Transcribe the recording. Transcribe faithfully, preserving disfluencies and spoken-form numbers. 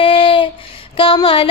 ಕಮಲ.